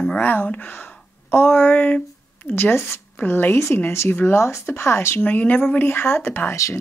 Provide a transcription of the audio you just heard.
Around, or just laziness. You've lost the passion, or you never really had the passion.